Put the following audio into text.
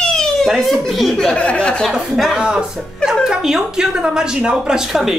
Parece biga, tá ligado? Solta fumaça. É um caminhão que anda na marginal praticamente.